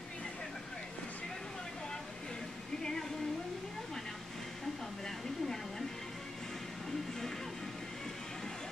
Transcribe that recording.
Being a hypocrite. She doesn't want to go out with you. You can't have one-on-one with me? Come on now. Don't fall for that. We can one-on-one. Let's go.